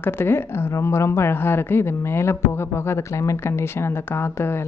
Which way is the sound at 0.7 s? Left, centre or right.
Left.